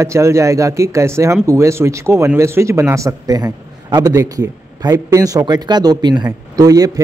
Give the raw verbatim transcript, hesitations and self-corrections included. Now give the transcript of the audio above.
चल जाएगा कि कैसे हम two way switch को one way switch बना सकते हैं। अब देखिए, five pin socket का दो पिन है, तो ये।